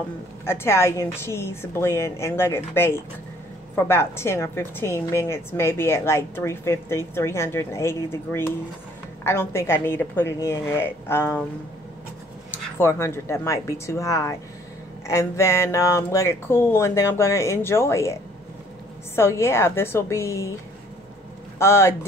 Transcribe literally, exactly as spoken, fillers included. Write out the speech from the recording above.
Italian cheese blend and let it bake for about ten or fifteen minutes, maybe at like three fifty, three hundred eighty degrees. I don't think I need to put it in at um, four hundred. That might be too high. And then um, let it cool, and then I'm gonna enjoy it. So yeah, this will be a